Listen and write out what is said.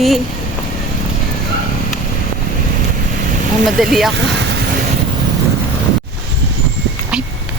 Ay, madali ako. Ay.